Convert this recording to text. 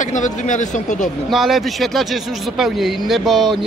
Tak, nawet wymiary są podobne. No ale wyświetlacz jest już zupełnie inny, bo nie